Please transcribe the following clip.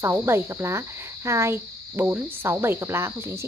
6 7 cặp lá, 2 4 6 7 cặp lá cô chú anh chị.